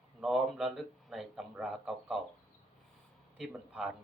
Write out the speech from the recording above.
น้อมระลึกในตำราเก่าๆ ที่มันผ่าน